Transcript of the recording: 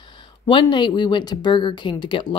One night we went to Burger King to get lunch.